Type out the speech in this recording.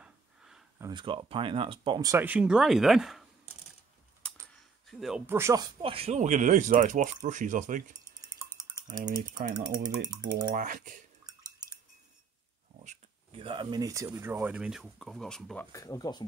And it's got to paint that bottom section grey then. Get a little brush off. Wash. All we're going to do today is wash brushes, I think. And we need to paint that other bit black. I'll just give that a minute, it'll be dry in a minute. I've got some black. I've got some